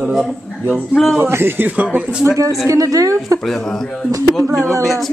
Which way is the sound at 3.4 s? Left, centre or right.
Centre.